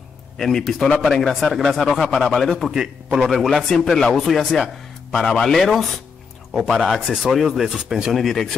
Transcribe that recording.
En mi pistola para engrasar, grasa roja para valeros, porque por lo regular siempre la uso ya sea para valeros o para accesorios de suspensión y dirección.